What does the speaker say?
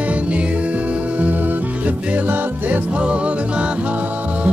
New to fill up this hole in my heart.